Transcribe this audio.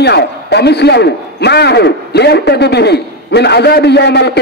ওয়া মিসলাহু মাআহু লিয়াফতাদু বিহি মিন আযাবি ইয়াউমাল।